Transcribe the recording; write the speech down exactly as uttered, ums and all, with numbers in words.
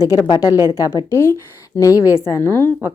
దగ్గర బటర్ లేదు కాబట్టి నెయ్యి వేసాను.